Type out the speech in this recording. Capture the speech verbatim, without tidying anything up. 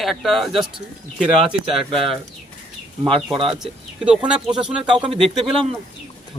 একটা জাস্ট ঘেরা আছে, একটা মার্ক করা আছে, কিন্তু ওখানে প্রশাসনের কাউকে আমি দেখতে পেলাম না।